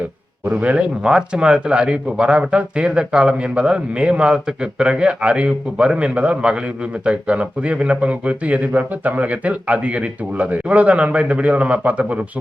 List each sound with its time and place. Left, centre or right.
0.4 s speech: centre